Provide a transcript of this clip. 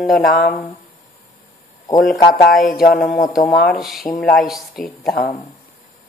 নাম, কলকাতায় জন্ম তোমার, সিমলা স্ট্রিট ধাম।